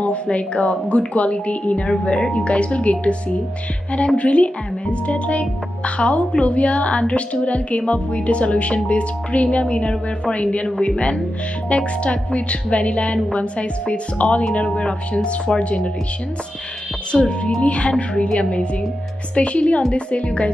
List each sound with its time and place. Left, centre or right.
0.0 s a woman's voice: left
4.2 s a woman's voice: left
17.1 s a woman's voice: left